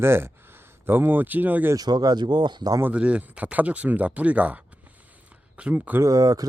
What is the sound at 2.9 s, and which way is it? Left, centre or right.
Speech, centre.